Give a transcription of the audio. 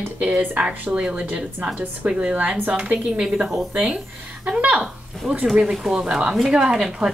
Is actually legit. It's not just squiggly lines, so I'm thinking maybe the whole thing. I don't know. It looks really cool though. I'm gonna go ahead and put